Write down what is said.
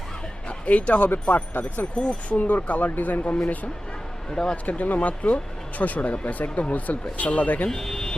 আর এইটা হবে পাটটা, দেখছেন খুব সুন্দর colour design combination. এটাও আজকের জন্য মাত্র 600 টাকা প্রাইস, একদম হোলসেল প্রাইস। ইনশাল্লাহ দেখেন।